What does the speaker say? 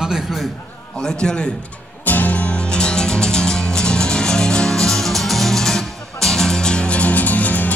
Nadechli a letěli.